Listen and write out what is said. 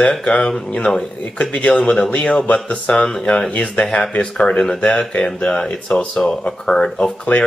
Deck, you know, it could be dealing with a Leo, but the Sun is the happiest card in the deck, and it's also a card of clarity.